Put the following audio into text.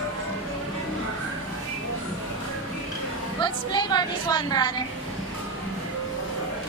What's flavor this one, brother?